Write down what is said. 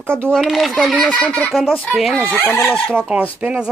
Época do ano, minhas galinhas estão trocando as penas, e quando elas trocam as penas,